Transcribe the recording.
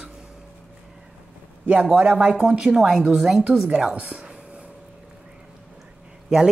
E agora vai continuar em 200 graus. E a